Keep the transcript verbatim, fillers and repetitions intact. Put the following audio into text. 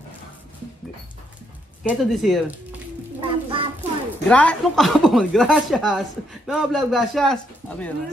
¿Qué tú decir? Gra no cabrón, gracias. No hablar gracias. A ver.